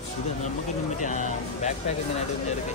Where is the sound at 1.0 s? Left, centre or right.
Left.